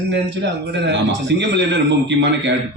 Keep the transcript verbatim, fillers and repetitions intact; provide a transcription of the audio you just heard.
சொல்லி அவங்க கூட. ஆமா, சிங்கமலை ரொம்ப முக்கியமான கேரக்டர்.